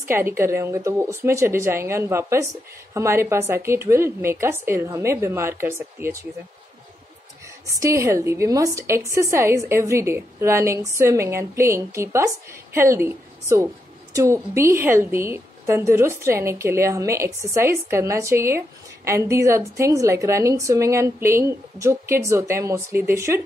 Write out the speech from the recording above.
Carry कर रहे होंगे तो वो उसमें चले जाएंगे और वापस हमारे पास आके it will make us ill, हमें बीमार कर सकती है चीज़ें। Stay healthy. We must exercise every day. Running, swimming and playing keep us healthy. So to be healthy, तंदुरुस्त रहने के लिए हमें एक्सरसाइज करना चाहिए। And these are the things like running, swimming and playing. जो kids होते हैं mostly they should